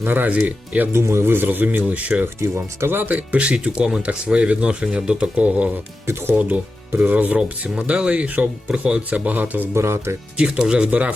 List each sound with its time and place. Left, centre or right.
0.0 s speech: right
0.9 s speech: right
1.2 s speech: right
1.8 s speech: right
2.6 s speech: right
3.1 s speech: right
6.1 s speech: right
6.3 s speech: right; by 9.0 s centre
9.0 s speech: right
9.7 s speech: right
10.3 s speech: right